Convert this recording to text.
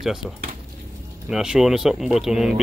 Just so. I show you something, but you don't.